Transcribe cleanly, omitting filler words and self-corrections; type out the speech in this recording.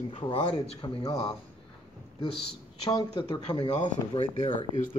And carotids coming off. This chunk that they're coming off of right there is the